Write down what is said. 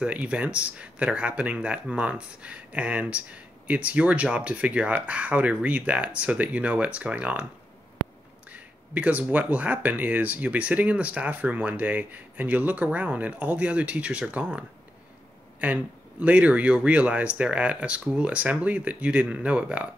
The events that are happening that month, and it's your job to figure out how to read that so that you know what's going on. Because what will happen is you'll be sitting in the staff room one day and you'll look around and all the other teachers are gone. And later you'll realize they're at a school assembly that you didn't know about.